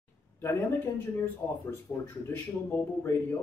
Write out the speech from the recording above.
Dynamic Engineers offers for traditional mobile radio